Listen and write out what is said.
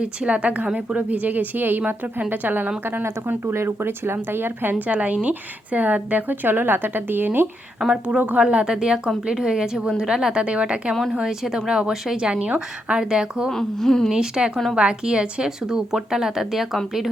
দিচ্ছি লাতা, ঘামে পুরো ভিজে গেছি। এইমাত্র ফ্যানটা চালালাম, কারণ এতক্ষণ টুলের উপরে ছিলাম তাই আর ফ্যান চালাইনি। দেখো চলো লাতাটা দিয়ে নিই। আমার পুরো ঘর লাতা দেওয়া কমপ্লিট হয়ে গেছে বন্ধুরা। লাতা দেওয়াটা কেমন হয়েছে তোমরা অবশ্যই জানিও। আর দেখো নিচটা এখনও বাকি আছে, শুধু উপরটা লাতা দেওয়া কমপ্লিট।